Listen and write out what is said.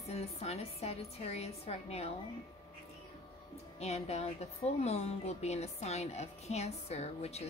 In the sign of Sagittarius right now, and the full moon will be in the sign of Cancer, which